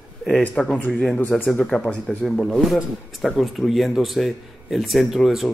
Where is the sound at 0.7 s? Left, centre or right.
Left.